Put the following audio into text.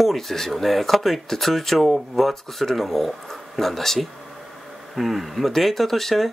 効率ですよね。かといって通帳を分厚くするのもなんだし、うん、まあ、データとしてね。